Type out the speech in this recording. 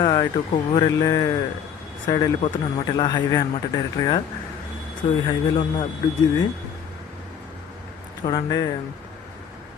ఇటు కొవ్వూరు వెళ్ళే సైడ్ వెళ్ళిపోతున్నాను అనమాట. ఇలా హైవే అనమాట డైరెక్ట్గా. సో ఈ హైవేలో ఉన్న బ్రిడ్జ్ ఇది చూడండి.